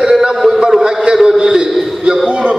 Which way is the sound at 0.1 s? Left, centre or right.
Centre.